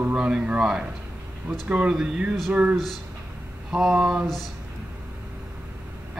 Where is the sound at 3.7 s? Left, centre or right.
Centre.